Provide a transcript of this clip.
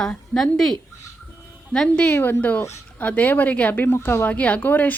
ನಂದಿ ಒಂದು ಆ ದೇವರಿಗೆ ಅಭಿಮುಖವಾಗಿ. ಅಘೋರೇಶ್ವರ.